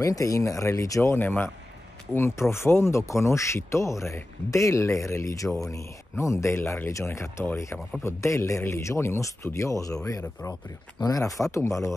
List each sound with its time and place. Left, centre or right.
0.0 s speech: left
1.1 s speech: left